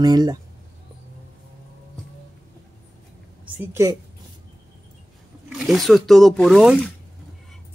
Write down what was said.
Así que eso es todo por hoy.